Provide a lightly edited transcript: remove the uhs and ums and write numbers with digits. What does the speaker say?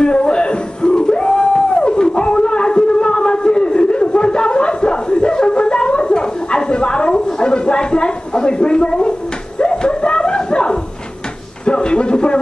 Woo! Oh no, I did it, Mom, I did it. This is the first time I won some. This is the first time I won some. I say lotto, I say blackjack, I say bingo. This is the first time I won some. Tell me, what's your favorite?